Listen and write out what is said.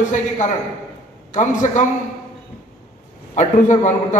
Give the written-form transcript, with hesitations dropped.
व्यवसाय के कारण कम से कम अटरूसर भानुप्रताप।